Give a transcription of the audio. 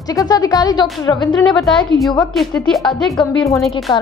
चिकित्सा अधिकारी डॉक्टर रविंद्र ने बताया कि युवक की स्थिति अधिक गंभीर होने के कारण।